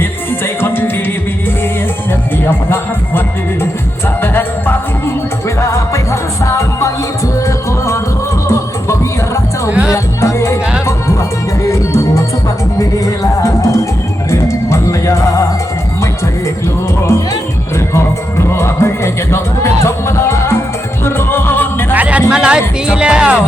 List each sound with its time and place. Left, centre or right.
0.6 s music: left
2.5 s speech: left
4.2 s music: left
5.5 s music: left
9.6 s music: right
9.9 s music: left
11.6 s music: left
17.9 s music: left
21.9 s music: centre